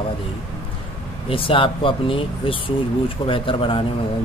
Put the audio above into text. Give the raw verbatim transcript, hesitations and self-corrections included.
देगी। इससे आपको अपनी इस सूझबूझ को बेहतर बनाने में मदद।